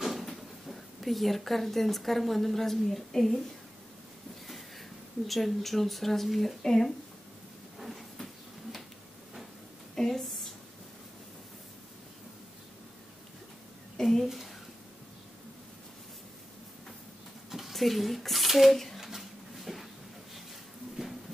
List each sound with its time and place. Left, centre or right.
0.0 s speech: centre
4.5 s speech: centre
7.8 s a sound: centre
9.9 s a woman's voice: centre
13.9 s a woman's voice: centre
17.5 s speech: centre
18.9 s a sound: centre